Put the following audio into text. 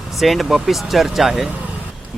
Saint Baptist church आहे.